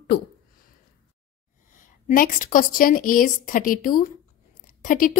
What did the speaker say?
2. Next question is 32. 32.